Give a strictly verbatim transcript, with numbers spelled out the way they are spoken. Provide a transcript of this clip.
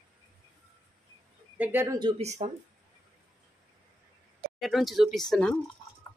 దగ్గర నుంచి చూపిస్తాం, దగ్గర నుంచి చూపిస్తున్నా.